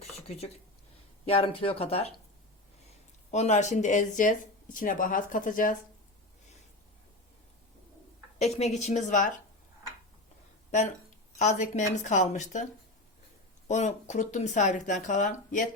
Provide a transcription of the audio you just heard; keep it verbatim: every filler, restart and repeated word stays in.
Küçük küçük. Yarım kilo kadar. Onları şimdi ezeceğiz. İçine baharat katacağız. Ekmek içimiz var. Ben az ekmeğimiz kalmıştı. Onu kuruttum misafirlikten kalan. Yet.